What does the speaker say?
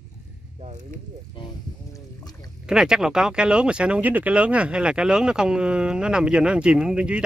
Cái này chắc là có cái lớn mà sao nó không dính được cái lớn ha, hay là cái lớn nó không, nó nằm bây giờ nó nằm chìm dưới.